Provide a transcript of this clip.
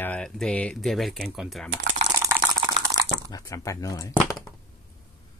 De ver qué encontramos. Más trampas no, ¿eh?